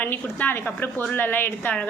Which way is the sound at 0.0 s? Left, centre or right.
Left.